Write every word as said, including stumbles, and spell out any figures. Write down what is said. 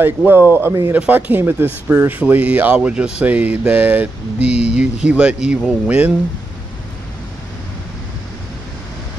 Like, well, I mean, if I came at this spiritually, I would just say that the he let evil win.